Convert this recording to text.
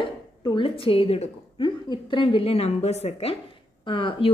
ടൂളിൽ ചെയ്തെടുക്കും. ഇത്രയും വലിയ നമ്പേഴ്സൊക്കെ.